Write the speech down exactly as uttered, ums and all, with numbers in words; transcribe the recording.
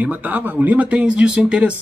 Lima tava. O Lima tem isso interessante.